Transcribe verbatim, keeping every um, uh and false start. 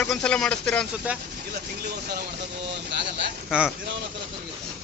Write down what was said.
ಒಂದ್ಸಲ ಮಾಡಿಸ್ತೀರಾ ಅನ್ಸುತ್ತೆ? ಇಲ್ಲ, ತಿಂಗಳಿಗೆ ಒಂದ್ಸಲ ಮಾಡ್ಸೋದು ನಮ್ಗೆ ಆಗಲ್ಲ. ಹಾಂ. ದಿನ ಒಂದೊಂದ್ಸಲ ಸರ್ವಿಸ್.